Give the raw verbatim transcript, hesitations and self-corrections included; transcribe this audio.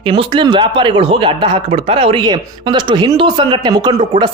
ಈ ಮುಸ್ಲಿಂ ವ್ಯಾಪಾರಿಗಳು ಹೋಗಿ ಅಡ್ಡ ಹಾಕಿಬಿಡ್ತಾರೆ. ಅವರಿಗೆ ಒಂದಷ್ಟು ಹಿಂದೂ ಸಂಘಟನೆ ಮುಖಂಡರು ಕೂಡ.